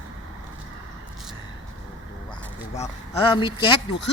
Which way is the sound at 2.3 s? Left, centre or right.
Centre.